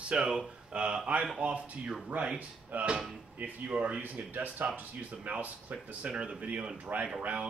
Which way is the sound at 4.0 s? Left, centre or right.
Right.